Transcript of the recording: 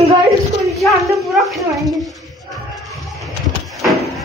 Guys इसको नीचे अंदर पूरा खिलवाएंगे।